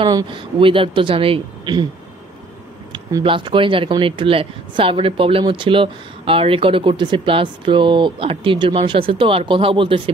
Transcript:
কারণ ওয়েদার তো জানেই ব্লাস্ট করে, যার কারণে একটু সার্ভারের প্রবলেম হচ্ছিলো। আর রেকর্ডও করতেছে প্লাস তো, আর তিনজন মানুষ আছে তো, আর কথাও বলতেছি।